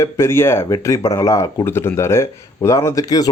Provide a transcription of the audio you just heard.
பெரிய வெற்றி படங்களாக கொடுத்துட்டு இருந்தார். உதாரணத்துக்கு.